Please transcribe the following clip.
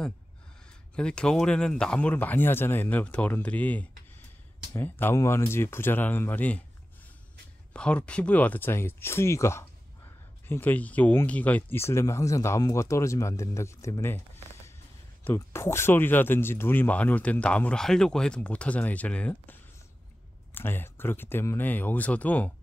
그래서 겨울에는 나무를 많이 하잖아요. 옛날부터 어른들이. 예? 나무 많은 집이 부자라는 말이 바로 피부에 와닿잖아요. 이게 추위가. 그러니까 이게 온기가 있으려면 항상 나무가 떨어지면 안 된다기 때문에, 또 폭설이라든지 눈이 많이 올 때는 나무를 하려고 해도 못 하잖아요, 예전에는. 예, 그렇기 때문에 여기서도.